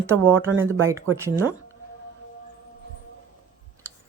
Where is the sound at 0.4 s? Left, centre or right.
Centre.